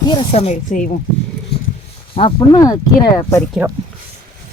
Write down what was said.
கீரை சமையல் செய்வோம் அப்படின்னு கீரை பறிக்கிறோம்.